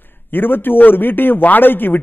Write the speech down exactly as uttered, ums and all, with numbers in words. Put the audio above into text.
இருபத்தி ஓரு வீட்டையும் வாடகைக்கு விட்டு.